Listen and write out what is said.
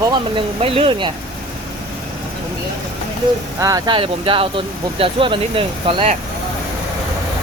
เพราะว่ามันยังไม่ลื่นไง ไม่ลื่น ใช่เดี๋ยวผมจะเอาตัวผมจะช่วยมันนิดนึงตอนแรก